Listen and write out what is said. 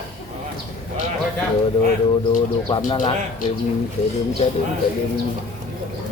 ดูดูดูดูดูความน่ารักดื่มเสือดื่มเสือดื่มเสือดื่ม